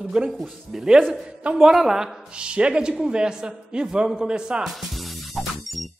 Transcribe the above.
Do Gran Cursos, beleza? Então bora lá, chega de conversa e vamos começar!